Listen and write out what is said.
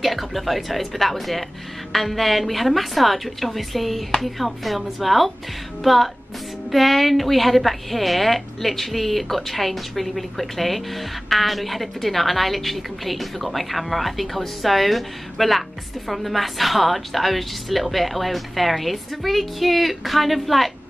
Get a couple of photos, but that was it. And then we had a massage, which obviously you can't film as well. But then we headed back here, literally got changed really, really quickly, and we headed for dinner, and I literally completely forgot my camera. I think I was so relaxed from the massage that I was just a little bit away with the fairies. It's a really cute kind of like